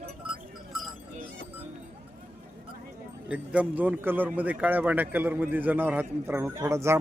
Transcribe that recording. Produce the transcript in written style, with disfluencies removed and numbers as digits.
एकदम दोन कलरमध्ये, काळ्या भांड्या कलरमध्ये जनावर हात मित्रांनो. थोडा जाम.